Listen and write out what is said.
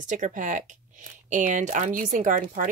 Sticker pack, and I'm using Garden Party.